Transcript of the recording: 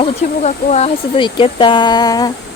가서 튜브 갖고 와 할 수도 있겠다.